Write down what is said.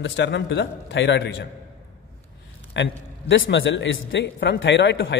The sternum to the thyroid region. And this muscle is the from thyroid to